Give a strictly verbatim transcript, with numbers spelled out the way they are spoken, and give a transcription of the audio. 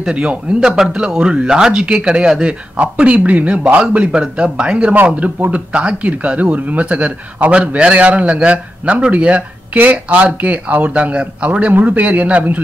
தெரியும், இந்த படத்துல ஒரு லாஜிக்கே கிடையாது அப்படி இப்படின்னு பாகுபலி படத்தை பயங்கரமா வந்துட்டு போட்டு தாக்கி இருக்காரு ஒரு விமர்சகர். அவர் வேற யாரும் இல்லைங்க, நம்மளுடைய K R K அவர் தாங்க. அவருடைய முழு பெயர் என்ன அப்படின்னு சொல்லி.